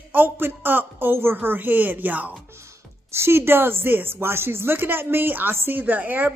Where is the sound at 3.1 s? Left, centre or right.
Right.